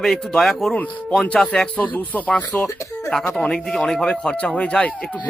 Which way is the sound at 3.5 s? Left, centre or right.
Centre.